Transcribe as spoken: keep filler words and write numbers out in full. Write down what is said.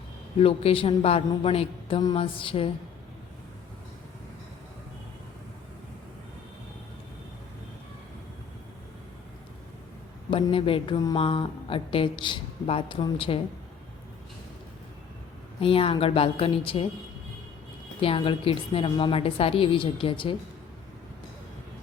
Location બહારનું પણ એકદમ મસ્ત છે. બંને બેડરૂમમાં અટેચ બાથરૂમ છે. અહીંયા આગળ બાલ્કની છે, ત્યાં આગળ કિડ્સને રમવા માટે સારી એવી જગ્યા છે.